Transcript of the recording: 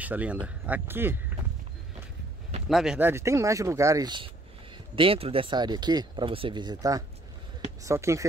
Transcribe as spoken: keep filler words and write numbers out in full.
Linda. Aqui, na verdade, tem mais lugares dentro dessa área aqui para você visitar. Só que infelizmente